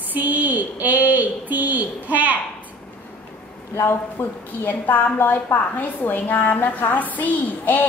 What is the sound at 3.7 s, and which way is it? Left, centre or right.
A woman's voice, left.